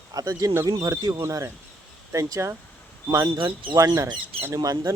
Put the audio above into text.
आता जे नवीन भरती होणार आहे त्यांच्या मानधन वाढणार आहे आणि मानधन.